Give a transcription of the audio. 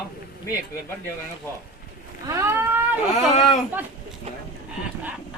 เมฆเกิดวันเดียวกันครับพ่อ อ้าว อ้าว